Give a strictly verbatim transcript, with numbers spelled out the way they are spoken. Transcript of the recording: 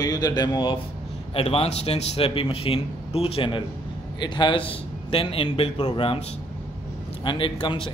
You the demo of Advanced TENS Therapy Machine two channel. It has ten inbuilt programs and it comes.